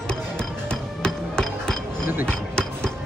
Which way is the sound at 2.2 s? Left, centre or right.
Centre.